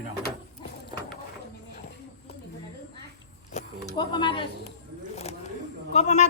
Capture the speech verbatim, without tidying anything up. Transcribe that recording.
พี่น้องเด้อ กบประมาณ กบประมาณ.